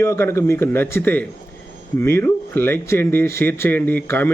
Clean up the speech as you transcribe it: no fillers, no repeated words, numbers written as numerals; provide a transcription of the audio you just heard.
కనుక మీకు నచ్చితే మీరు లైక్ చేయండి, షేర్ చేయండి, కామెంట్.